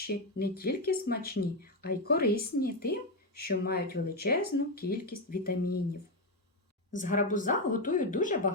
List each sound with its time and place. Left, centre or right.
0.1 s speech: left
6.9 s speech: left